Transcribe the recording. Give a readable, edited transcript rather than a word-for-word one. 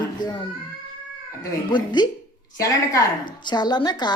అర్థమైందా? బుద్ధి చలన కారణం. చలన.